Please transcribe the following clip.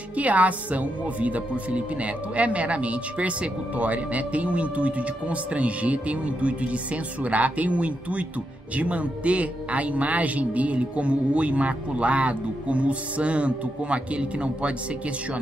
Que a ação movida por Felipe Neto é meramente persecutória, né? Tem o intuito de constranger, tem o intuito de censurar, tem o intuito de manter a imagem dele como o imaculado, como o santo, como aquele que não pode ser questionado.